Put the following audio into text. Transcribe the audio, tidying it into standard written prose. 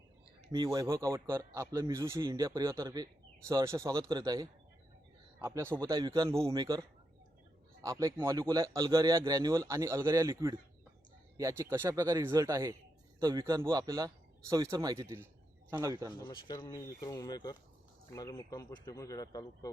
मी वैभव कावटकर आपलं मिझुशी इंडिया परिवारातर्फे सहर्ष स्वागत करत आहे. आपल्यासोबत आहे विक्रांत भाऊ उमेकर. आपला एक मॉलिक्यूल आहे अल्गरिया ग्रॅन्युअल आणि अल्गरिया लिक्विड, याचे कशा प्रकारे रिझल्ट आहे तर विक्रांत भाऊ आपल्याला सविस्तर माहिती देईल. सांगा विक्रांत भाऊ. नमस्कार, मी विक्रम उमेकर. माझा मुक्काम पोस्ट टेंभुखेडा, तालुका.